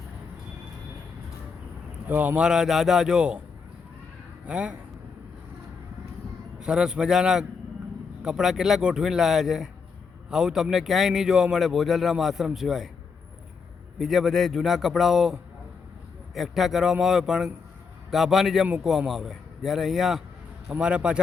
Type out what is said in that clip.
તો અમારા દાદા જો, હે, સરસ મજાના કપડાં કેટલા ગોઠવીને લાવ્યા છે. આવું તમને ક્યાંય નહીં જોવા મળે ભોજલરામ આશ્રમ સિવાય. બીજે બધે જૂના કપડાઓ એકઠા કરવામાં આવે પણ ગાભાની જેમ મૂકવામાં આવે, જ્યારે અહીંયા અમારે પાછા.